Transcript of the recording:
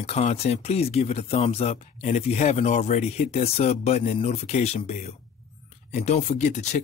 Content, please give it a thumbs up, and if you haven't already, hit that sub button and notification bell. And don't forget to check